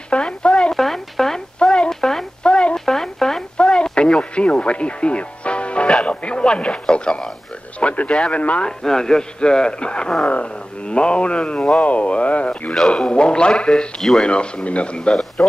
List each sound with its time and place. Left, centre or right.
0.1 s a sound: centre
0.7 s a sound: centre
2.8 s radio: centre; by 5.9 s left
6.0 s speech: left
8.6 s speech: centre
12.7 s speech: centre